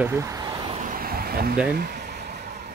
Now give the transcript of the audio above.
And then.